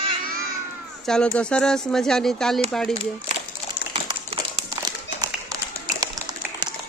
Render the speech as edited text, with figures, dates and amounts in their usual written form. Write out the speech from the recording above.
ચાલો તો સરસ મજાની તાલી પાડી દો.